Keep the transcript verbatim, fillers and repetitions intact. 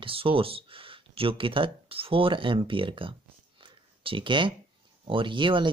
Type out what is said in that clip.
Source जो कि था फोर एम्पियर का, ठीक है। और ये वाले।